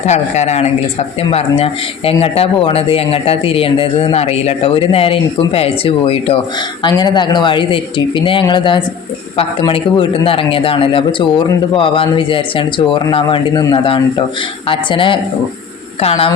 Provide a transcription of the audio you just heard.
ആൾക്കാരാണെങ്കിലും സത്യം പറഞ്ഞാൽ എങ്ങട്ടാ പോണത് എങ്ങട്ടാ തിരിയേണ്ടത് എന്നറിയില്ല കേട്ടോ. ഒരു നേരം എനിക്കും പഴച്ചു പോയിട്ടോ. അങ്ങനെ തകണ വഴി തെറ്റി. പിന്നെ ഞങ്ങളിതാ 10 മണിക്ക് വീട്ടിൽ നിന്ന് ഇറങ്ങിയതാണല്ലോ. അപ്പോൾ ചോറുണ്ട് പോവാമെന്ന് വിചാരിച്ചാണ്ട് ചോറുണ്ണാൻ വേണ്ടി നിന്നതാണ് കേട്ടോ. അച്ഛനെ കാണാൻ.